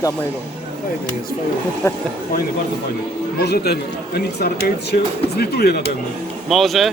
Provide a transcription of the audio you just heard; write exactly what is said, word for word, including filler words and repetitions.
Mojego. Fajny jest, fajny. Fajny, bardzo fajny. Może ten N X Arcade się zlituje nade mną. Może.